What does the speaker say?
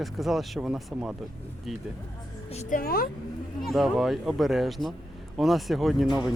Сказала, що вона сама дійде. Ждемо. Давай, обережно. У нас сьогодні новий.